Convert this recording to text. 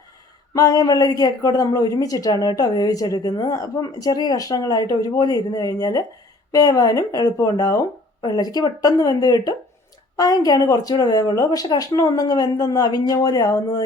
മാങ്ങയും വെള്ളരിക്കയൊക്കെ കൂടെ നമ്മൾ ഒരുമിച്ചിട്ടാണ് കേട്ടോ വേവിച്ചെടുക്കുന്നത്. അപ്പം ചെറിയ കഷ്ണങ്ങളായിട്ട് ഒരുപോലെ ഇരുന്ന് കഴിഞ്ഞാൽ വേവാനും എളുപ്പമുണ്ടാവും. വെള്ളരിക്ക പെട്ടെന്ന് വെന്ത് കിട്ടും. മാങ്ങയ്ക്കാണ് കുറച്ചുകൂടെ വേവുള്ളത്. പക്ഷെ കഷ്ണം ഒന്നങ്ങ് വെന്തൊന്ന് അവിഞ്ഞ പോലെ ആവുന്നത്.